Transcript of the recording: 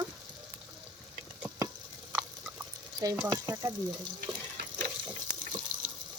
সেই মশলাটা দিয়ে দেবো।